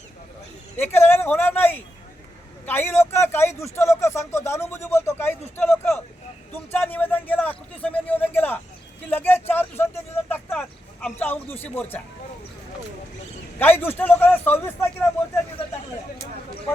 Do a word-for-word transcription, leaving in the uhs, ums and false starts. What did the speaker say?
एका लढ्याने होणार नाही. काही लोक, काही दुष्ट लोक, सांगतो, जाणून बोलतो, काही दुष्ट लोक तुमचा निवेदन गेला, कृती समिती निवेदन गेला की लगेच चार दिवसांत ते निवेदन टाकतात, आमचा अमुक दिवशी मोर्चा. काही दुष्ट लोकांना सव्वीस तारखेला मोर्चा निवेदन टाकलं.